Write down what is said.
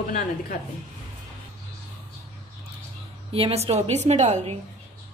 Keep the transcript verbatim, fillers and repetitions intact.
बनाना दिखाते हैं। ये मैं स्ट्रॉबेरीज में डाल रही हूँ।